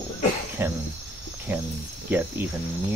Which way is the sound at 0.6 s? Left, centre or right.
Centre.